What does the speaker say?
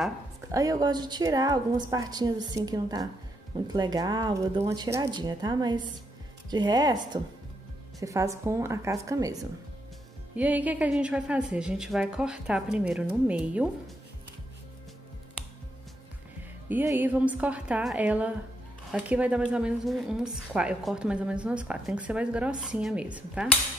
Aí eu gosto de tirar algumas partinhas assim que não tá muito legal, eu dou uma tiradinha, tá? Mas de resto, você faz com a casca mesmo. E aí, o que que a gente vai fazer? A gente vai cortar primeiro no meio. E aí, vamos cortar ela. Aqui vai dar mais ou menos uns quatro, eu corto mais ou menos umas quatro, tem que ser mais grossinha mesmo, tá?